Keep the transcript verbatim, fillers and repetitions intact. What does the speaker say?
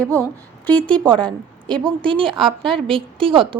এবং প্রীতিপরায়ণ এবং তিনি আপনার ব্যক্তিগত।